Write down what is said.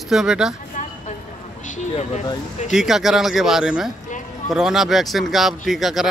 बेटा क्या बताइए? टीकाकरण के बारे में, कोरोना वैक्सीन का आप टीकाकरण।